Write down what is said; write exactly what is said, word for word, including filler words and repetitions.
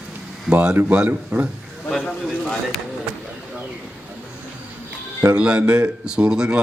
ബാലു ബാലു അവിടെ ഇവരെല്ലാം എന്റെ സുഹൃത്തുക്കളാണ്.